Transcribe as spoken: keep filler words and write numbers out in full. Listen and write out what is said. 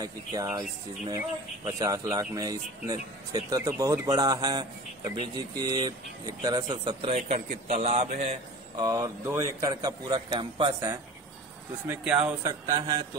कि क्या इस चीज़ में पचास लाख में इतने क्षेत्र तो बहुत बड़ा है। कबीर जी की एक तरह से सत्रह एकड़ की तालाब है और दो एकड़ का पूरा कैंपस है, तो उसमें क्या हो सकता है। तो।